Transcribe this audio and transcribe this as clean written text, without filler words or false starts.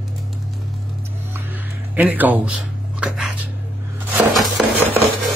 In it goes. Look at that.